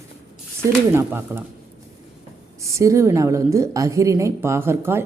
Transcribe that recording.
சிறுவினா பார்க்கலாம். சிறுவினாவில் அகிரிணை, பாகற்காய்,